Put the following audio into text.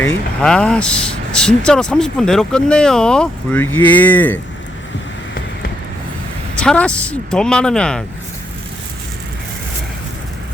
아씨, 진짜로 30분 내로 끝내요. 불기. 차라 씨, 돈 많으면.